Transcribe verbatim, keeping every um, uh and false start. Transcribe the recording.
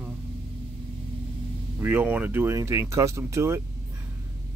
We don't want to do anything custom to it.